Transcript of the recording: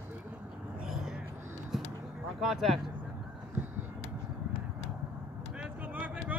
On contact. Let's go, Murphy.